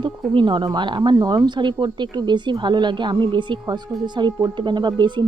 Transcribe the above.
খুবই নরম। আর আমার নরম শাড়ি পরতে একটু বেশি ভালো লাগে, আমি বেশি খসখসে শাড়ি পরতে পারি না বা বেশি।